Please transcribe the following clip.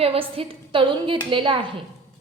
व्यवस्थित तळून घेतलेला आहे.